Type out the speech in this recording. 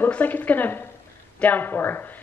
Looks like it's gonna downpour.